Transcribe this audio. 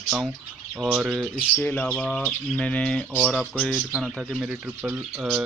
हूँ। और इसके अलावा मैंने और आपको ये दिखाना था कि मेरे ट्रिपल।